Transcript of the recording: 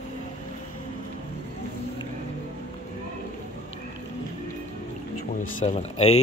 27A.